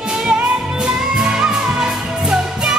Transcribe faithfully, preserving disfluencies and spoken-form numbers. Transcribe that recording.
It endless. So get